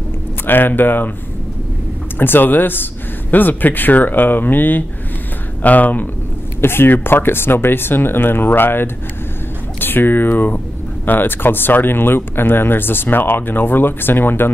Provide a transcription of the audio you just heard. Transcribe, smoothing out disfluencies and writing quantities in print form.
And so this is a picture of me. If you park at Snowbasin and then ride to, it's called Sardine Loop, and then there's this Mount Ogden Overlook. Has anyone done